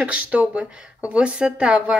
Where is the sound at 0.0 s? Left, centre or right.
Right.